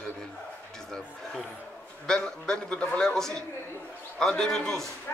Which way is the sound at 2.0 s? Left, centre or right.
Centre.